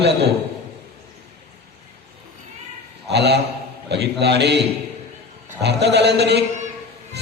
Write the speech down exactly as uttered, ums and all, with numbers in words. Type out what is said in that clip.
जातो. आला, बघितला आणि भारतात आल्यानंतर एक.